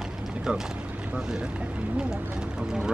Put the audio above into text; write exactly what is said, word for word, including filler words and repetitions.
Ik ook. Staat weer, hè? Echt heel lekker. Als een.